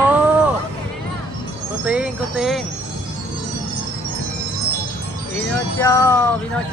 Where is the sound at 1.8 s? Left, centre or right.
Centre.